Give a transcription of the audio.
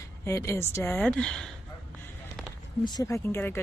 It is dead. Let me see if I can get a good